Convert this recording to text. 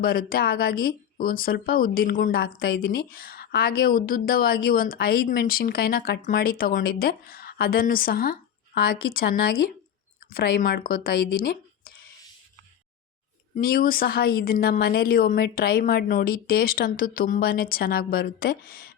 ಬರುತ್ತೆ. ಹಾಗಾಗಿ ಒಂದು ಸ್ವಲ್ಪ ಉದ್ದಿನ ಗುಂಡು ಹಾಕ್ತಾಯಿದ್ದೀನಿ. ಹಾಗೆ ಉದ್ದುದ್ದವಾಗಿ ಒಂದು 5 ಮೆಣಸಿನ್ಕಾಯಿನ ಕಟ್ ಮಾಡಿ ತೊಗೊಂಡಿದ್ದೆ, ಅದನ್ನು ಸಹ ಹಾಕಿ ಚೆನ್ನಾಗಿ ಫ್ರೈ ಮಾಡ್ಕೋತಾ ಇದ್ದೀನಿ. ನೀವು ಸಹ ಇದನ್ನು ಮನೇಲಿ ಒಮ್ಮೆ ಟ್ರೈ ಮಾಡಿ ನೋಡಿ, ಟೇಸ್ಟ್ ಅಂತೂ ತುಂಬಾ ಚೆನ್ನಾಗಿ ಬರುತ್ತೆ.